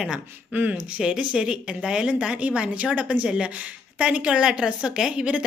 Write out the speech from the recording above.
ശരി ശരി, എന്തായാലും താൻ ഈ വനജയോടൊപ്പം ചെല്ല്, തനിക്കുള്ള ഡ്രസ്സൊക്കെ ഇവർ.